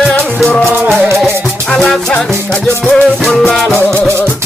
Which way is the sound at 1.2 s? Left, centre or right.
Centre.